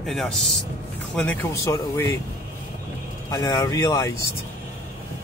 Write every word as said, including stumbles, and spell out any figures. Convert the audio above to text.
in a clinical sort of way. And then I realised.